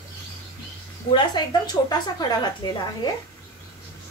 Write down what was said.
गुळाचा एकदम छोटासा खडा घातलेला आहे.